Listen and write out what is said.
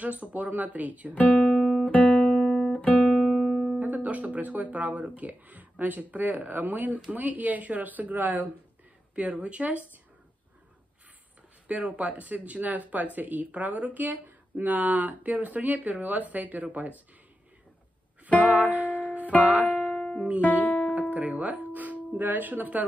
С упором на третью. Это то, что происходит в правой руке. Значит, я еще раз сыграю первую часть. Начинаю с пальца И в правой руке. На первой струне первый лад стоит первый палец. Фа, фа, ми. Открыла. Дальше на вторую.